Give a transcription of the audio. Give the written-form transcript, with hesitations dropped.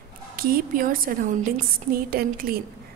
Keep your surroundings neat and clean.